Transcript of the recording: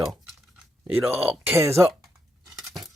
이렇게 해서.